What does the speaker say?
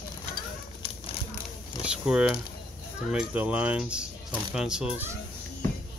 A square to make the lines, some pencils.